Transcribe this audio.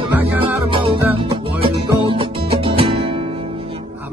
Магар арманда. Вой дод.